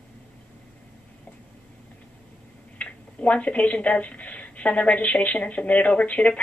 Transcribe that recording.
Once the patient does send the registration and submit it over to the